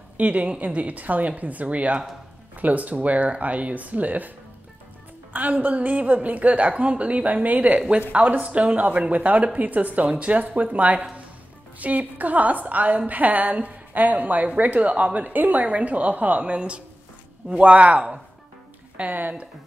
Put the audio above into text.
Eating in the Italian pizzeria close to where I used to live. Unbelievably good. I can't believe I made it without a stone oven, without a pizza stone, just with my cheap cast iron pan and my regular oven in my rental apartment. Wow. And